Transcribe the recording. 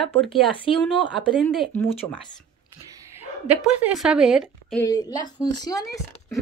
Porque así uno aprende mucho más. Después de saber las funciones.